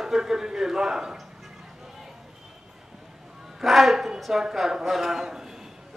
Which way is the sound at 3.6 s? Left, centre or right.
Centre.